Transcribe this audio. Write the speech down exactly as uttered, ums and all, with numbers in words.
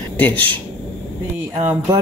dish. The um, butter.